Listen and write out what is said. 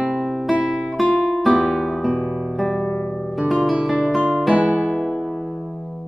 (no speech)